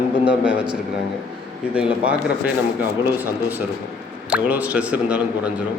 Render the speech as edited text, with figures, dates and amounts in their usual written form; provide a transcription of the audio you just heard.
அன்பும் தான் வச்சுருக்குறாங்க. இதுங்களை பார்க்குறப்பயே நமக்கு அவ்வளோ சந்தோஷம் இருக்கும். எவ்வளோ ஸ்ட்ரெஸ் இருந்தாலும் குறைஞ்சிரும்.